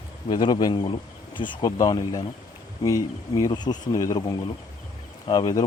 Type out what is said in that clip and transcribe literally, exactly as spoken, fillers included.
వెదురు బొంగులు తీసుకొద్దామని వెళ్ళాను. మీ మీరు చూస్తుంది వెదురు బొంగులు. ఆ వెదురు.